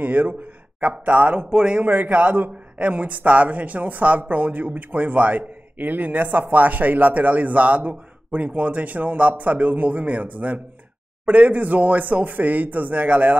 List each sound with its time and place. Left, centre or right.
0.0 s speech: right
1.4 s speech: centre